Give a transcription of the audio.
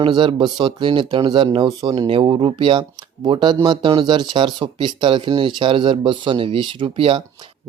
3200થી લઈને 3990 રૂપિયા. બોટાદમાં 3445થી લઈને 4220 રૂપિયા.